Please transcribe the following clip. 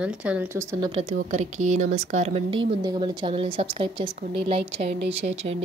Channel చూస్తున్న ప్రతి ఒక్కరికి నమస్కారం అండి. ముందుగా మన ఛానల్ని సబ్స్క్రైబ్ చేసుకోండి, లైక్ చేయండి, షేర్ చేయండి.